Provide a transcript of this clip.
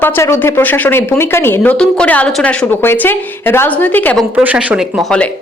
পাচার রোধে প্রশাসনের ভূমিকা নিয়ে নতুন করে আলোচনা শুরু হয়েছে রাজনৈতিক এবং প্রশাসনিক মহলে।